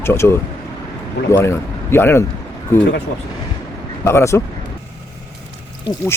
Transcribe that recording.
요 안에는. 이 안에는 그 들어갈 수가 없어. 막아놨어? 오, 오.